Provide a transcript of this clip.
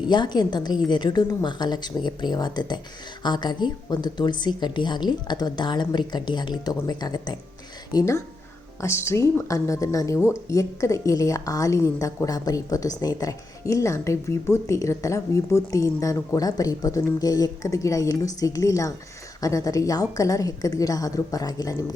ಯಾಕೆ ಅಂತಂದರೆ ಇದೆರಡೂ ಮಹಾಲಕ್ಷ್ಮಿಗೆ ಪ್ರಿಯವಾದದ್ದೇ. ಹಾಗಾಗಿ ಒಂದು ತುಳಸಿ ಕಡ್ಡಿ ಆಗಲಿ ಅಥವಾ ದಾಳಂಬ್ರಿ ಕಡ್ಡಿ ಆಗಲಿ ತೊಗೊಬೇಕಾಗತ್ತೆ. ಇನ್ನು ಆ ಶ್ರೀಮ್ ಅನ್ನೋದನ್ನು ನೀವು ಎಕ್ಕದ ಎಲೆಯ ಹಾಲಿನಿಂದ ಕೂಡ ಬರೀಬೋದು ಸ್ನೇಹಿತರೆ. ಇಲ್ಲ ಅಂದರೆ ವಿಭೂತಿ ಇರುತ್ತಲ್ಲ, ವಿಭೂತಿಯಿಂದನೂ ಕೂಡ ಬರೀಬೋದು. ನಿಮಗೆ ಎಕ್ಕದ ಗಿಡ ಎಲ್ಲೂ ಸಿಗಲಿಲ್ಲ ಅನ್ನೋದಾದ್ರೆ ಯಾವ ಕಲರ್ ಎಕ್ಕದ ಗಿಡ ಆದರೂ ಪರವಾಗಿಲ್ಲ ನಿಮಗೆ.